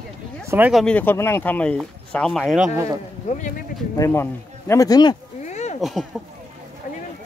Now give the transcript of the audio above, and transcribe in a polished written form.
สมัยก่อนมีแต่คนมานั่งทำไอ้สาวไหมเนาะ มันยังไม่ไปถึง ไมมอนยังไม่ถึงนะ อันนี้มัน